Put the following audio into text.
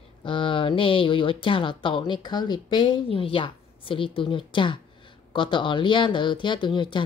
Nej yuav yuav cag los tau, nej khawb li peb nyuag yam xws li tus nyuag cag, ko taw os liab ntawd thiab tus nyuag cag.